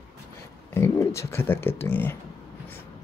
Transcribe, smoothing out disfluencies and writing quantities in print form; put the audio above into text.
아이고, 우리 착하다, 개뚱이.